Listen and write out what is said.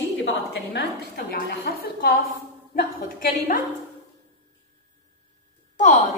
لبعض كلمات تحتوي على حرف القاف. نأخذ كلمة طارق.